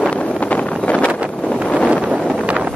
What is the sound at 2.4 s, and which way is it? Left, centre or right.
Wind noise, right.